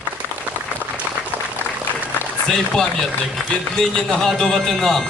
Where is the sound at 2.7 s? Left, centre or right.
Centre.